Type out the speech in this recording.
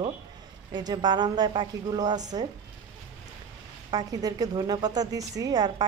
এই যে বারান্দায় পাখিগুলো আছে, পাখিদেরকে ধনিয়া পাতা দিছি। আর।